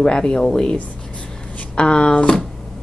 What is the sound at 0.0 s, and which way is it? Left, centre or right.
Speech, left.